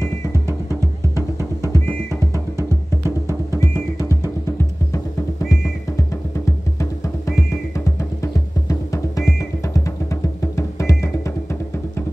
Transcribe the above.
(no speech)